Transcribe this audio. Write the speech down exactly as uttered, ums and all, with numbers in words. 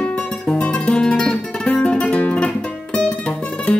(no speech)